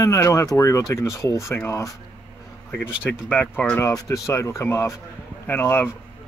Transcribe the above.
And I don't have to worry about taking this whole thing off. I can just take the back part off, this side will come off, and I'll have